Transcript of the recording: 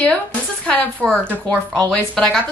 This is kind of for decor always, but I got